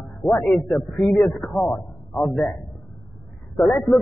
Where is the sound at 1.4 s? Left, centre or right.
Centre.